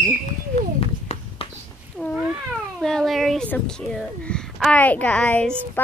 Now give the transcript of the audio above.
Oh, little Larry's so cute. All right, guys. Bye.